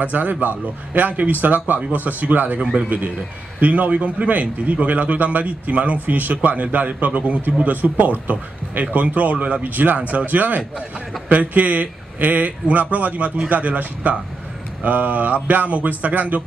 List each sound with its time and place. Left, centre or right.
0.0 s a man's voice: right